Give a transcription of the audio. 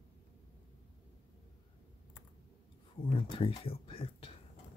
4 and 3 feel picked.